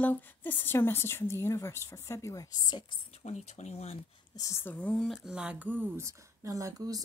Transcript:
Hello, this is your message from the universe for February 6th, 2021. This is the rune Laguz. Now, Laguz